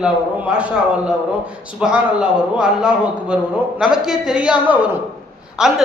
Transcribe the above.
வரும், மாஷா அல்லாஹ் வரும், சுபஹான் அல்லாஹ் வரும், அல்லாஹ் அக்பர் வரும், நமக்கே தெரியாம வரும். அந்த